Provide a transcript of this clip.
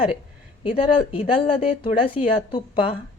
ಇದಲ್ಲದೆ ತುಳಸಿಯ ತುಪ್ಪ.